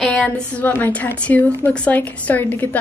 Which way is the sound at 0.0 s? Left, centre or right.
Centre.